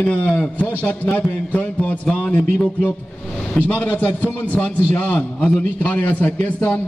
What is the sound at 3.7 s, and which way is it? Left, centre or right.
A man's voice, left.